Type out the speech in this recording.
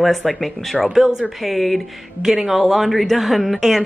List, like making sure all bills are paid, getting all laundry done, and